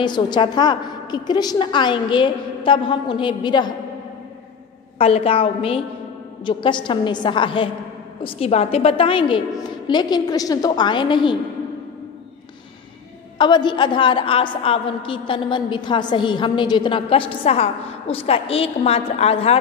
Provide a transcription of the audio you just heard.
सोचा था कि कृष्ण आएंगे तब हम उन्हें विरह अलगाव में जो कष्ट हमने सहा है उसकी बातें बताएंगे, लेकिन कृष्ण तो आए नहीं। अवधि आधार आस आवन की तन मन बिथा सही, हमने जो इतना कष्ट सहा उसका एकमात्र आधार।